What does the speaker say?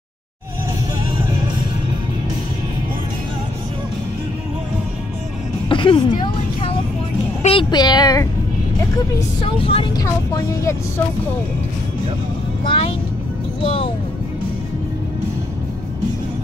Still in California. Big Bear. It could be so hot in California, yet so cold. Yep. Mind blown.